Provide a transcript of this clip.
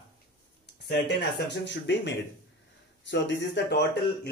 Certain assumptions should be made. So this is the total.